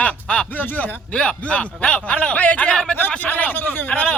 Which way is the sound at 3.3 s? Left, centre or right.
Left.